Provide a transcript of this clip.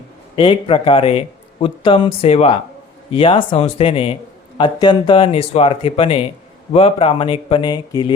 एक प्रकारे उत्तम सेवा या संस्थेने अत्यंत निस्वार्थीपणे व प्रामाणिकपणे केली.